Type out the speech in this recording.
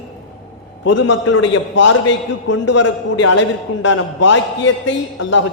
பொதுமக்களுடைய பார்வைக்கு கொண்டு வரக்கூடிய அளவிற்குண்டான பாக்கியத்தை அல்லாஹ்.